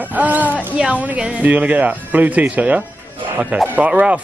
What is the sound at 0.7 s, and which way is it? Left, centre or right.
Speech, centre.